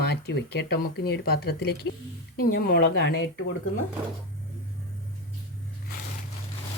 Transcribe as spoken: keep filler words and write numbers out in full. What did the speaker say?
മാറ്റി വെക്കാം കേട്ടോ. നമുക്കിനി ഒരു പാത്രത്തിലേക്ക് ഇനി ഞാൻ മുളകാണ് ഇട്ട് കൊടുക്കുന്നത്.